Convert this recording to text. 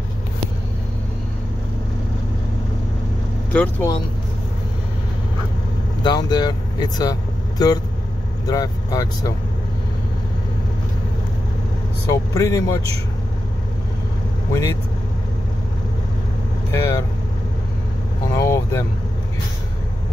Third one down there, it's a third drive axle. So pretty much we need air on all of them.